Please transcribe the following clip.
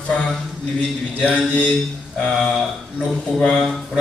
N'ibindi bijyanye no kuba.